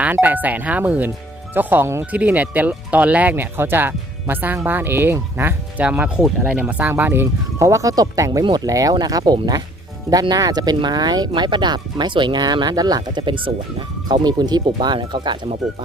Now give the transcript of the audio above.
850,000เจ้าของที่ดินเนี่ยแต่ตอนแรกเนี่ยเขาจะมาสร้างบ้านเองนะจะมาขุดอะไรเนี่ยมาสร้างบ้านเอง เพราะว่าเขาตกแต่งไว้หมดแล้วนะครับผมนะด้านหน้าจะเป็นไม้ไม้ประดับไม้สวยงามนะด้านหลังก็จะเป็นสวนนะเขามีพื้นที่ปลูกบ้านนะเขากะจะมาปลูกบ้าน